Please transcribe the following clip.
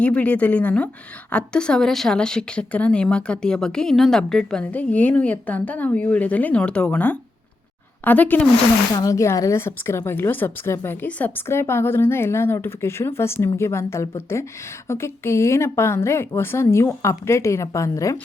ಈ ವಿಡಿಯೋದಲ್ಲಿ ನಾನು 10,000 ಶಾಲಾ ಶಿಕ್ಷಕರ ನೇಮಕಾತಿಯ ಬಗ್ಗೆ ಇನ್ನೊಂದು ಅಪ್ಡೇಟ್ ಬಂದಿದೆ, ಏನು ಎತ್ತ ಅಂತ ನಾವು ಈ ವಿಡಿಯೋದಲ್ಲಿ ನೋಡ್ತಾ ಹೋಗೋಣ. ಅದಕ್ಕಿಂತ ಮುಂಚೆ ನಮ್ಮ ಚಾನಲ್ಗೆ ಯಾರೆಲ್ಲ ಸಬ್ಸ್ಕ್ರೈಬ್ ಆಗಿಲ್ವೋ ಸಬ್ಸ್ಕ್ರೈಬ್ ಆಗಿ. ಸಬ್ಸ್ಕ್ರೈಬ್ ಆಗೋದ್ರಿಂದ ಎಲ್ಲ ನೋಟಿಫಿಕೇಷನ್ ಫಸ್ಟ್ ನಿಮಗೆ ಬಂದು ತಲುಪುತ್ತೆ. ಓಕೆ, ಏನಪ್ಪ ಅಂದರೆ ಹೊಸ ನ್ಯೂ ಅಪ್ಡೇಟ್ ಏನಪ್ಪ ಅಂದರೆ.